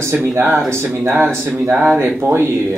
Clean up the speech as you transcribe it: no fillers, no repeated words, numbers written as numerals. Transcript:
Seminare, seminare, seminare e poi.